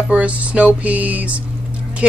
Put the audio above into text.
Peppers, snow peas,